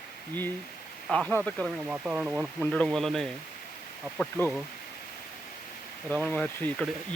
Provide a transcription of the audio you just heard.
ఈ ఆహ్లాదకరమైన వాతావరణం ఉండడం వల్లనే అప్పట్లో రమణ మహర్షి ఇక్కడ.